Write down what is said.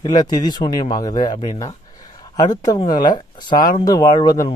இல்லை திதி சூன்யம் ஆகுது அப்படின்னா அடுத்தவங்களை சார்ந்து வாழ்வதன்.